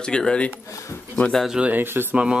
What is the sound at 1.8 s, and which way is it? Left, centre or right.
Speech, right.